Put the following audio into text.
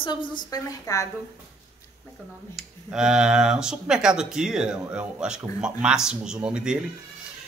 Estamos no supermercado. Como é que é o nome? Um supermercado aqui, eu acho que é o Máximos o nome dele.